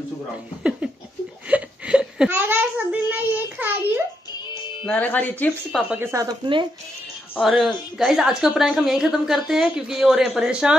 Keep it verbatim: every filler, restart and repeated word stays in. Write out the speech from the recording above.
Hi guys, अभी मैं ये खा रही हूँ। नायरा खा रही है चिप्स पापा के साथ अपने। और गाइस आज का प्रैंक हम यहीं खत्म करते हैं क्योंकि ये हो रहे हैं परेशान।